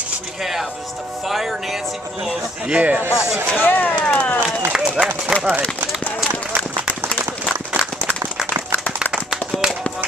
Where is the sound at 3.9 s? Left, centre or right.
Left.